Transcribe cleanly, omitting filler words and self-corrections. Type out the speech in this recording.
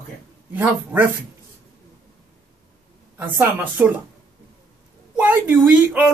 Okay, you have refuse. Ansa na solar. Why do we